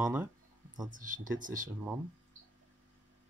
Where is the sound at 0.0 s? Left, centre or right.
Centre.